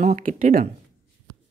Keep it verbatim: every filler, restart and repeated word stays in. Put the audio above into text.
നോക്കിയിട്ടിടണം.